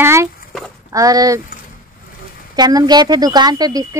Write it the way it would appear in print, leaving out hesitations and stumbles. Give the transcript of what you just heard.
हैं और चंदन गए थे दुकान पे बिस्कुट।